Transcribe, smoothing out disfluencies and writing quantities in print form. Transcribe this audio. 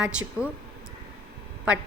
அன்னாச்சிப்பூ, பட்டை.